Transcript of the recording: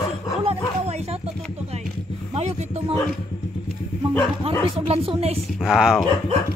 Wala na kaway sa to kay. Mayo kito mang harvest og lansones. Wow.